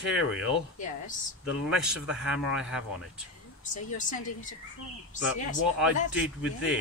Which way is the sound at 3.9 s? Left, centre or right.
Left.